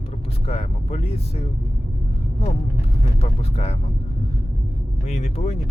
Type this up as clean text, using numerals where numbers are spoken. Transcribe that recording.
Пропускаємо поліцію. Ну, пропускаємо. Ми її не повинні.